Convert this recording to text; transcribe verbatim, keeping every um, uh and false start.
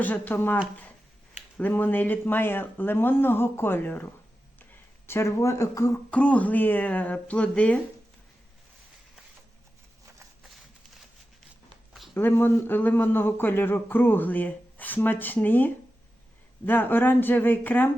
Вже томат лимонеліт має лимонного кольору. Черво... Круглі плоди. Лимон... Лимонного кольору круглі, смачні. Да, оранжевий крем.